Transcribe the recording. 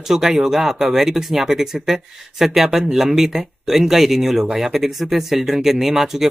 बच्चों का ही होगा आपका वेरिफिकेशन। यहाँ पे देख सकते हैं सत्यापन लंबित है, तो इनका ही रिन्यूअल होगा। यहाँ पे देख सकते हैं चिल्ड्रन के नेम आ चुके।